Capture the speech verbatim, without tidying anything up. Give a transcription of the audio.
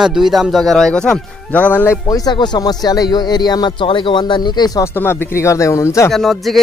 दुई दाम जग्गा रहेको छ। जग्गाधनीलाई पैसाको समस्याले यो एरियामा चलेको भन्दा निकै सस्तोमा बिक्री गर्दै हुनुहुन्छ। नजिकै।